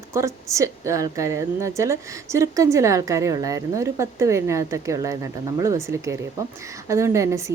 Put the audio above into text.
കുറച്ച് ആൾക്കാർ എന്ന് വെച്ചാൽ ചുരുക്കം ചില ആൾക്കാരേ ഉള്ളായിരുന്നു. ഒരു 10 പേരിനകത്തൊക്കെ ഉള്ളായിരുന്നു കേട്ടോ നമ്മൾ ബസ്സിൽ കയറിയപ്പം. അതുകൊണ്ട് തന്നെ.